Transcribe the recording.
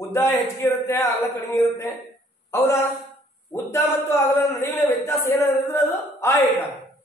ಉದ್ದ ಹೆಚ್ಚಿಗೆ ಇರುತ್ತೆ, ಅಗಲ ಕಡಿಮೆ ಇರುತ್ತೆ, ಹೌದಾ? ಉದ್ದ ಮತ್ತು ಅಗಲ ನಡುವಿನ ವ್ಯತ್ಯಾಸ ಏನಾದ್ರೆ ಅದು ಆಯತ.